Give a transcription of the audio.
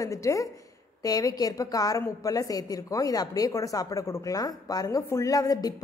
வந்துட்டு தேவைக்கேற்ப காரம் உப்பெல்லாம் சேர்த்திருக்கோம். இதை அப்படியே கூட சாப்பிட கொடுக்கலாம். பாருங்கள், ஃபுல்லாக வந்து டிப்.